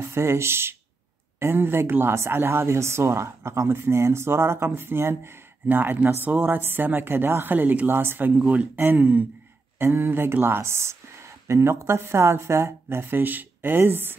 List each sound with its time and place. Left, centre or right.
0.0 s speech: right
8.4 s sigh: right
9.8 s speech: right